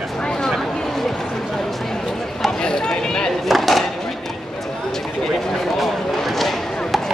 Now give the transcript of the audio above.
I know, I'm getting mixed, buddy. I know. Yeah, they're playing a match and they're standing right there in the middle. So they're gonna get hit by the ball.